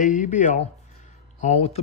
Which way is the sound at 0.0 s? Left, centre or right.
Left.